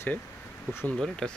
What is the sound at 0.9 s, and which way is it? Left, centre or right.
Speech, centre.